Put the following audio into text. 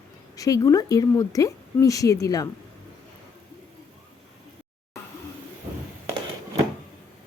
সেইগুলো এর মধ্যে মিশিয়ে দিলাম।